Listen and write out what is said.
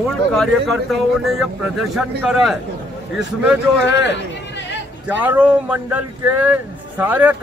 मूल कार्यकर्ताओं ने यह प्रदर्शन करा है। इसमें जो है चारों मंडल के सारे।